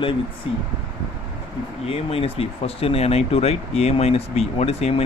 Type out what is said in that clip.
With C. If A minus B, first I need to write A minus B. What is A minus?